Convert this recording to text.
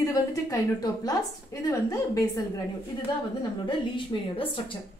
இது வந்துட்டு கைனோட்டோபிளாஸ்ட், இது வந்து பேசல் கிரானியூல். இதுதான் வந்து நம்மளோட லீஷ்மேனியோட ஸ்ட்ரக்சர்.